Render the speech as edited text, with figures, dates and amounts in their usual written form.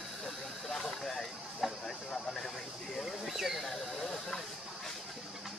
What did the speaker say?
ខ្ញុំក្រោមហើយដល់ហើយស្លាប់អត់វិញទៀតចិត្តណា។